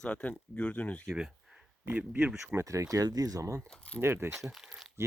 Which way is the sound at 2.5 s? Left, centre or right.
Right.